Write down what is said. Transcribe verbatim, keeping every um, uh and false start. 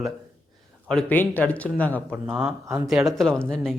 அப்படி பெயிண்ட் அடிச்சிருந்தாங்க அப்படின்னா அந்த இடத்துல வந்து நீங்கள்.